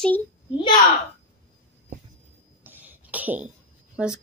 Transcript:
No! Okay, let's